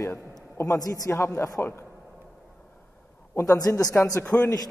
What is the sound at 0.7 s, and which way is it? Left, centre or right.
Speech, left.